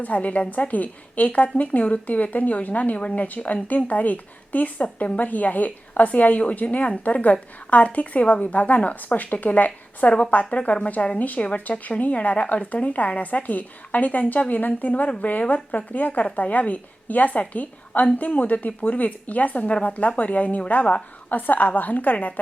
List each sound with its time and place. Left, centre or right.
0.0 s speech: left
3.2 s speech: left
10.1 s speech: left
21.2 s a woman's voice: left